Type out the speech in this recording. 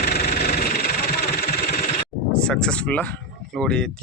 சக்ஸஸ்ஃபுல்லாக லோடு ஏற்றி.